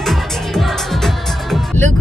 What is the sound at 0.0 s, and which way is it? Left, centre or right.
Music, centre.